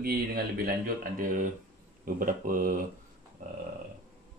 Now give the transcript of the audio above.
Pergi dengan lebih lanjut, ada beberapa.